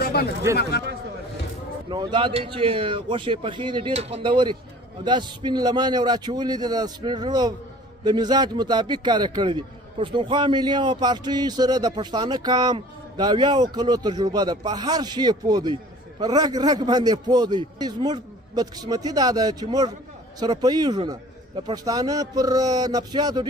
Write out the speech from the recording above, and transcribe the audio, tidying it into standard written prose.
نو دا دی چې غوښې پخې دي، ډېر خوندورې، او دا سپین لمان یې وراچولي دي، د سپین ږیرو د مزاج مطابق کار یې کړی دی. پښتونخوا ملي عوامي پارټۍ سره د پښتانه قام د 70 کلو تجربه ده، په هر شي یې پوه دی، په رګ رګ باندې پوه دی. زموږ بدقسمتي دا ده چې موږ سره پوهېږو نه، د پښتانه پر نفسیاتو.